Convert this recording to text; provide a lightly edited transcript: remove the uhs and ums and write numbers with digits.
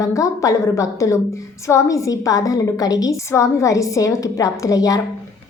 పలువురు భక్తులు స్వామీజీ పాదాలను కడిగి స్వామివారి సేవకి ప్రాప్తులయ్యారు.